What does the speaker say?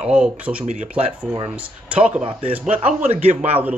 All social media platforms talk about this, but I want to give my little